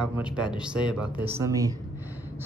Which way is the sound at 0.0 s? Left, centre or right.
Centre.